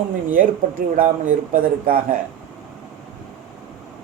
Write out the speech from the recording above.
ஏற்பட்டு விடாமல் இருப்பதற்காக.